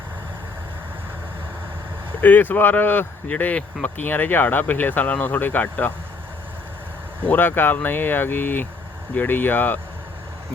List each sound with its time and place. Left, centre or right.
2.2 s speech: left
7.3 s speech: left